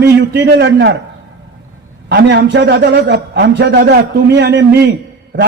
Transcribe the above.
आम्ही युतीने लढणार. आम्ही आमच्या दादाला, आमच्या दादा, तुम्ही आणि मी.